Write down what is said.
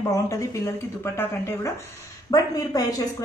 బాగుంటుంది పిల్లలకి దుపట్టా కంటే కూడా. బట్ మీరు పేర్ చేసుకునే.